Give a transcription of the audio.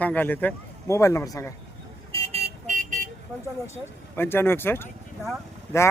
सांगायला तर mobile number सांगा. 9561. 9561. 10. 10.